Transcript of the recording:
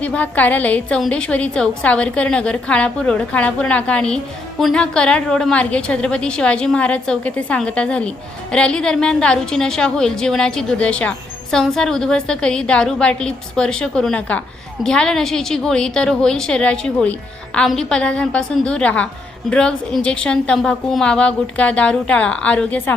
विभाग कार्यालय, चौंडेश्वरी चौक, सावरकर नगर, खानापूर रोड, खानापूर नाका आणि पुन्हा कराड रोड मार्गे छत्रपती शिवाजी महाराज चौक येथे सांगता झाली. रॅली दरम्यान दारूची नशा होईल जीवनाची दुर्दशा, संसार उद्ध्वस्त करी दारू बाटली स्पर्श करू नका, घ्याल नशेची गोळी तर होईल शरीराची होळी, अंमली पदार्थांपासून दूर राहा, ड्रग्ज, इंजेक्शन, तंबाखू, मावा, गुटखा, दारू टाळा, आरोग्य.